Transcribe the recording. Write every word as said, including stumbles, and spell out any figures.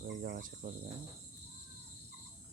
করে যাওয়া আসা করবেন।